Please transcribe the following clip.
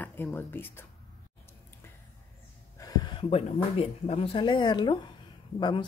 Hemos visto. Bueno, muy bien, vamos a leerlo. Vamos.